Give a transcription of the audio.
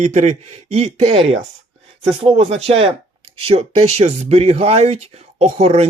Літери. І теріас. Це слово означає, що те, що зберігають, охороняють.